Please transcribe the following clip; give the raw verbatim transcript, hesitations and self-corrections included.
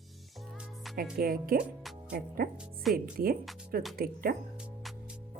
একে একে একটা শেপ দিয়ে প্রত্যেকটা।